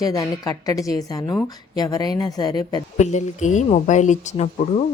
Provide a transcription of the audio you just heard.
దాన్ని కట్టడి చేశాను. ఎవరైనా సరే పెద్ద పిల్లలకి మొబైల్ ఇచ్చినప్పుడు.